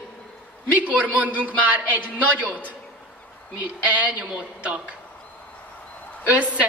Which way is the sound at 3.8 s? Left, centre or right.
Right.